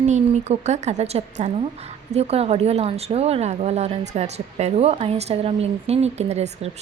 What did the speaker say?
నేను మీకు ఒక కథ చెప్తాను. ఇది ఒక ఆడియో లాంచ్లో రాఘవ లారెన్స్ గారు చెప్పారు. ఆ ఇన్స్టాగ్రామ్ లింక్ని నేను కింద డిస్క్రిప్షన్.